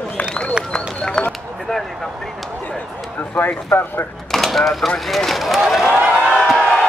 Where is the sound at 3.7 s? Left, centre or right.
Left.